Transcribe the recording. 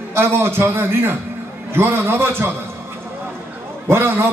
Eva çare nîne. Ji we re nabe çare. We re nabe.